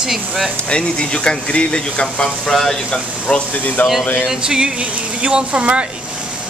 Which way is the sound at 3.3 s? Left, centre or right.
Left.